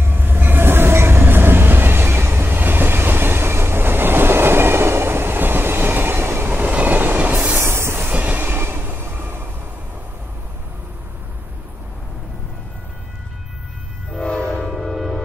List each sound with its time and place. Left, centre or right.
0.0 s train: right
2.4 s train: right
7.6 s train: right
8.1 s train: right
14.2 s train: left
14.7 s music: centre